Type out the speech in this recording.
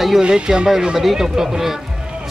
Hiyo rate ambayo iliyobadilika kutoka kwenye.